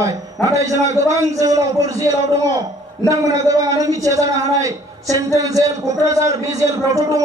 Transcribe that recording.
नाथाय जोंहा गोबां जोहोलावफोर जेलाव दङ। नोंथांमोना गोबाङानो मिथिया जानो हानाय, सेन्ट्रेल जेल क'क्राझार बे जेलफ्रावथ' दङ।